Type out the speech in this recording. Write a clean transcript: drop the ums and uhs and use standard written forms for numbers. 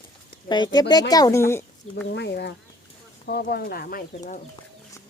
ไปเก็บเด็กเจ้านี่ เบิ่งไม้ว่าพ่อบ่งหลาไม้เพิ่นว่า